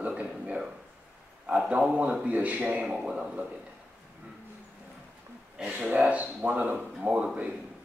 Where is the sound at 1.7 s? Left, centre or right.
Right.